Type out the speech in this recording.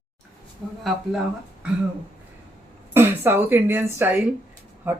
बघा, आपला south Indian style.